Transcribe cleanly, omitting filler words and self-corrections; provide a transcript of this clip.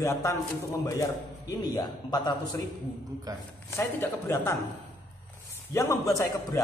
Keberatan untuk membayar ini ya 400.000. Bukan. Saya tidak keberatan. Yang membuat saya keberatan.